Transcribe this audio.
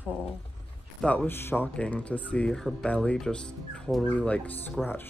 That was shocking to see her belly just totally like scratched.